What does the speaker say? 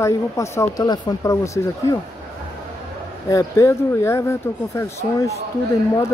Aí vou passar o telefone para vocês aqui, ó. É Pedro e Everton Confecções, tudo em moda.